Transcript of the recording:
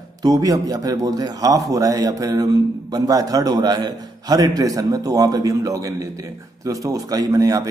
तो भी हम, या फिर बोलते हैं हाफ हो रहा है या फिर 1/3 हो रहा है हर इटरेशन में, तो वहां पे भी हम लॉग एन लेते हैं। तो दोस्तों उसका ही मैंने यहाँ पे।